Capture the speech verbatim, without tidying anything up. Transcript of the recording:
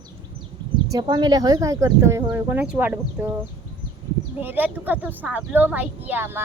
जपा मेल्या, हय काय करतोय? होय, कोणाची वाट बघतो? मेल्या, तुका तो साबलो माहिती आहे.